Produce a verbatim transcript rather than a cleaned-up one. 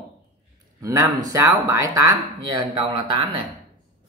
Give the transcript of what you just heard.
năm, sáu, bảy, tám. Như hình tròn là tám nè.